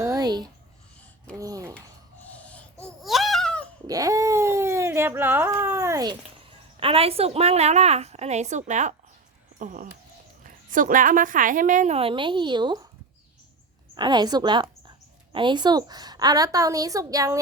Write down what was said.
ย นี่ เย้ เรียบร้อย อะไรสุกมั่งแล้วล่ะ อันไหนสุกแล้ว สุกแล้วเอามาขายให้แม่หน่อยแม่หิว อันไหนสุกแล้ว อันนี้สุกอ่ะแล้วเตานี้สุกยังเนี่ย